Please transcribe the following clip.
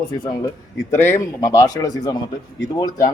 സീസണിൽ ഇത്രയും ഭാഷകളെ സീസൺ വന്നിട്ട് ഇതുപോലെ.